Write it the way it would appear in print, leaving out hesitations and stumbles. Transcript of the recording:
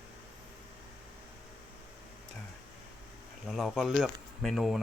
แล้วเราก็เลือกเมนู